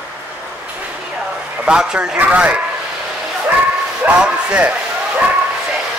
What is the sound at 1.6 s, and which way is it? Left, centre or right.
Speech, centre.